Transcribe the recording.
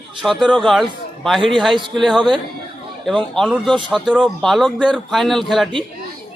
17 girls বাহিরি high স্কুলে হবে এবং অনূর্ধ্ব 17 বালকদের ফাইনাল খেলাটি।